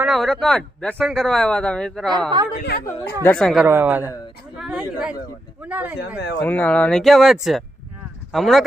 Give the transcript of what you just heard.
વ્રતના દર્શન કરવા આવ્યા હતા મિત્રો, દર્શન કરવા આવ્યા હતા. ઉનાળાની ક્યાં વાત છે હમણાં.